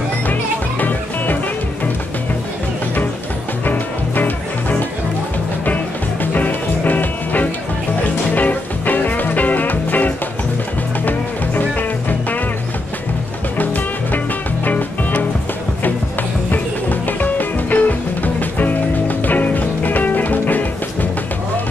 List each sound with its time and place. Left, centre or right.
0.3 s music: left
3.6 s music: left
6.3 s music: left
13.6 s music: left
16.4 s music: left